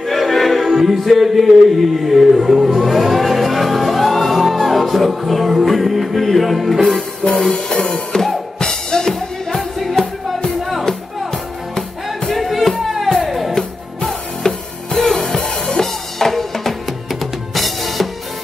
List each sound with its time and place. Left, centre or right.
0.0 s choir: centre
0.7 s music: centre
7.4 s music: left
9.6 s music: centre
12.3 s music: centre
14.4 s music: left
15.0 s music: centre
15.2 s drum kit: centre